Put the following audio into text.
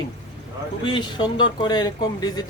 খুবই সুন্দর করে এরকম ডিজিটাল।